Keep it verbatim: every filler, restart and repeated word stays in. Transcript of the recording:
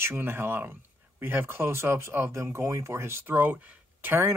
Chewing the hell out of him. We have close-ups of them going for his throat, tearing